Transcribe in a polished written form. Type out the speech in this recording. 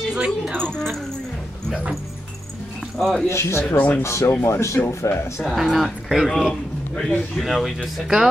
She's like, no. No. Yes, She's growing so much so fast. I know, it's crazy. No, we just go.